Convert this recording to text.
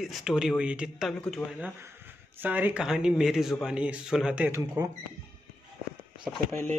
Story हुई है, जितना भी कुछ हुआ है ना, सारी कहानी मेरी ज़ुबानी सुनाते हैं तुमको। सबसे पहले।